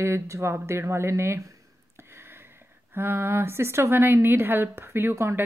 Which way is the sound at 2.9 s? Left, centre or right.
Right.